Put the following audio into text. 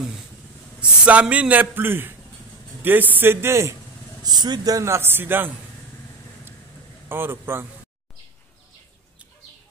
Samy n'est plus décédé suite d'un accident. On reprend.